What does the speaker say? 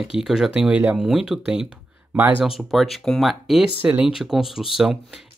Aqui, que eu já tenho ele há muito tempo, mas é um suporte com uma excelente construção.